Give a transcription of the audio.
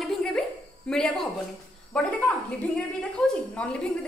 ଲିଭିଂରେ ବି ମିଳିବାକୁ ହବନି। ବଟ୍ ଏଠି କ'ଣ ଲିଭିଂରେ ବି ଦେଖାଉଛି, ନନ୍ ଲିଭିଂରେ।